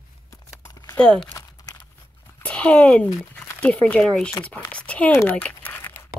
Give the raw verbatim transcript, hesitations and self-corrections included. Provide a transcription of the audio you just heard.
The ten different Generations packs. ten, like,